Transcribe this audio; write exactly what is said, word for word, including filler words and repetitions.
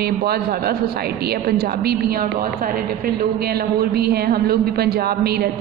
बहुत ज़्यादा सोसाइटी है, पंजाबी भी हैं और बहुत सारे डिफरेंट लोग हैं, लाहौर भी हैं, हम लोग भी पंजाब में ही रहते।